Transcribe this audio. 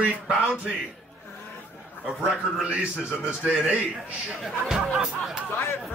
Bounty of record releases in this day and age.